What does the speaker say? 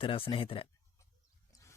ಸ್ನೇಹಿತರೆ.